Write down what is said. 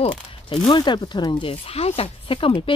자, 6월달부터는 이제 살짝 색감을 빼.